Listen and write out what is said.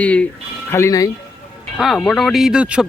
খালি নাই। হ্যাঁ, মোটামুটি ঈদ উৎসব।